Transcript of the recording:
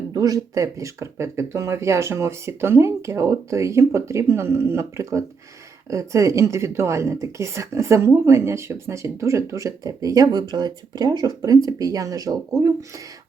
Дуже теплі шкарпетки, то ми в'яжемо всі тоненькі, а от їм потрібно, наприклад, це індивідуальне таке замовлення, щоб, значить, дуже-дуже теплі. Я вибрала цю пряжу, в принципі, я не жалкую.